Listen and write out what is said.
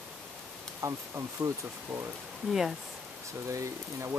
And fruits, of course. Yes. So they, in a way.